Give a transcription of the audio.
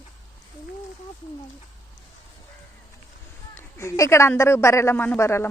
ఇక్కడ అందరూ బర్రెలమ్మను బర్రెలమ్మ.